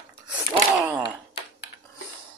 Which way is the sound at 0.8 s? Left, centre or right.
Centre.